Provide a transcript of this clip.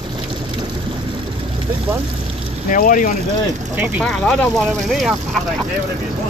The big one. Now what do you want to do? Keep him. I don't want him in here. I don't care, whatever you want.